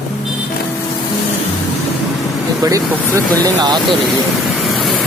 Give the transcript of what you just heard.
ये बड़ी खूबसूरत बिल्डिंग आ तो रही है।